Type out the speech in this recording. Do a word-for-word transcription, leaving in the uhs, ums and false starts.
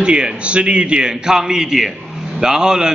点、施力点、抗力点，然后呢？